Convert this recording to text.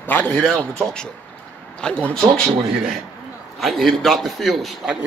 I can hear that on the talk show. I can go on the talk show and hear that. I can hear the Dr. Phil. I can